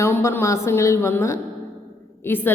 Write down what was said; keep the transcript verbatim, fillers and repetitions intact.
November മാസങ്ങളിൽ വന്ന് ഈ സ്ഥലം.